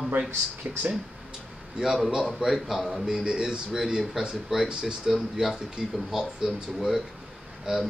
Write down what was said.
Brakes kicks in. You have a lot of brake power. I mean, it is really impressive brake system. You have to keep them hot for them to work.